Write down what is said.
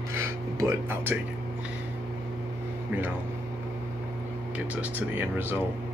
But I'll take it. You know, gets us to the end result.